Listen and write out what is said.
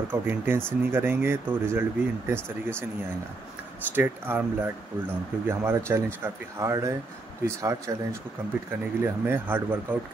Workout intense नहीं करेंगे तो रिजल्ट भी इंटेंस तरीके से नहीं आएगा। Straight arm lat pull down, क्योंकि हमारा चैलेंज काफ़ी हार्ड है तो इस हार्ड चैलेंज को कंप्लीट करने के लिए हमें हार्ड वर्कआउट।